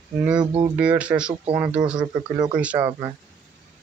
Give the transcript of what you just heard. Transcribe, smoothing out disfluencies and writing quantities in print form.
नींबू 150 से 175 रुपए किलो के हिसाब में।